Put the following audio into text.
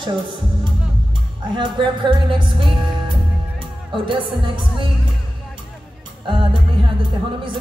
Shows. I have Grand Prairie next week, Odessa next week. Then we have the Tejano Music.